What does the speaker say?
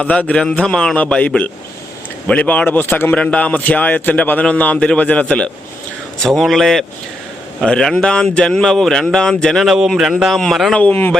മതഗ്രന്ഥമാണ് Bible. വെളിപാട് പുസ്തകം 2-ാം അധ്യായത്തിന്റെ 11-ാം തിരുവചനത്തിൽ സഹോദരങ്ങളെ, രണ്ടാം ജന്മവും രണ്ടാം ജനനവും രണ്ടാം മരണവും.